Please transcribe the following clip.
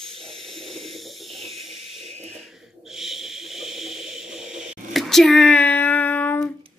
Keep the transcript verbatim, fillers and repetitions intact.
Ciao.